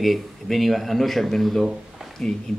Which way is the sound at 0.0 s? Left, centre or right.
Centre.